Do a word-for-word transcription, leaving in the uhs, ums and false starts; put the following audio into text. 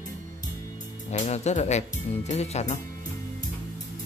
Đấy, nó rất là đẹp, nhìn rất chắc chắn không.